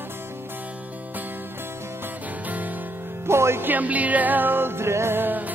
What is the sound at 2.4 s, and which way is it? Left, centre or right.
Music, right.